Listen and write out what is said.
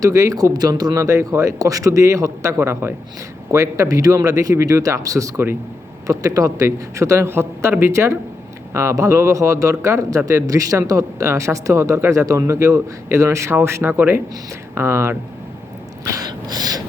মৃত্যুকেই খুব যন্ত্রণাদায়ক হয়, কষ্ট দিয়ে হত্যা করা হয়। কয়েকটা ভিডিও আমরা দেখি, ভিডিওতে আফসোস করি প্রত্যেকটা হত্যাই। সুতরাং হত্যার বিচার ভালোভাবে হওয়া দরকার, যাতে দৃষ্টান্ত শাস্তি হওয়া দরকার, যাতে অন্য কেউ এ ধরনের সাহস না করে। আর।